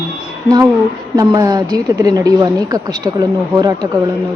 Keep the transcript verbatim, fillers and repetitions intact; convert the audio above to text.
ನಾವು ನಮ್ಮ ಜೀವಿತದಲ್ಲಿ ನಡೆಯುವ ಅನೇಕ ಕಷ್ಟಗಳನ್ನು, ಹೋರಾಟಗಳನ್ನು.